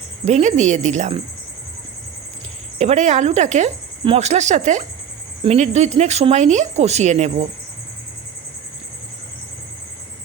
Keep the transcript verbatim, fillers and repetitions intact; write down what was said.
ভেঙে দিয়ে দিলাম। এবারে এই আলুটাকে মশলার সাথে মিনিট দুই তিনেক সময় নিয়ে কষিয়ে নেব।